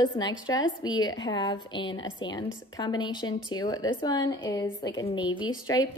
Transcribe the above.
This next dress we have in a sand combination too. This one is like a navy stripe.